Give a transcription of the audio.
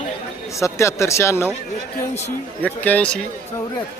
7796. 81. 81. 74.